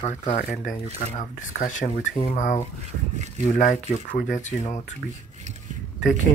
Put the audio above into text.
And then you can have discussion with him how you like your project, to be taken.